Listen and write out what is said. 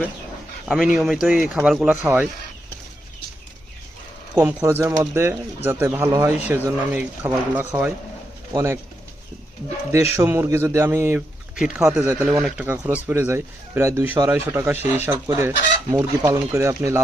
আমি নিয়মিতই এই খাবারগুলো খাওয়াই, কম খরচের মধ্যে যাতে ভালো হয় সেজন্য আমি খাবারগুলো খাওয়াই। অনেক 150 মুরগি যদি আমি ফিড খাওয়াতে যাই তাহলে অনেক টাকা খরচ পড়ে যায়, প্রায় 200-250 টাকা। সেই হিসাব করে মুরগি পালন করে আপনি লাভ।